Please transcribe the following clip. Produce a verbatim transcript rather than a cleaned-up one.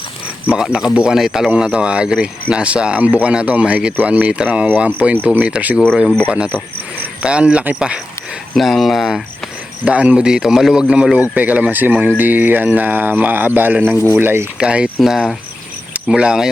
Maka- nakabuka na yung talong na to, ka-agri. Nasa ang buka na to mahigit one meter, one point two meter siguro yung buka na to. Kaya ang laki pa ng ah, daan mo dito. Maluwag na maluwag pa yung kalamansi mo, hindi yan na uh, maaabala ng gulay kahit na mula ngayon.